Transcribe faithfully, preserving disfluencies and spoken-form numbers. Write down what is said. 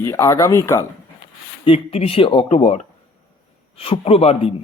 আগামীকাল একত্রিশে অক্টোবর শুক্রবার দিন।